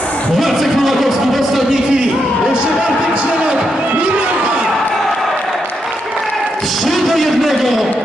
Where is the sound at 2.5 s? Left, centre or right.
Right.